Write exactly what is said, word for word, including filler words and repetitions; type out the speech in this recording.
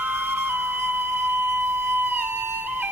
(no speech)